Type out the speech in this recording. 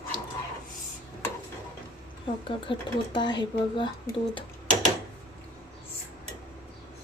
हो का, घट होत आहे बघा दूध.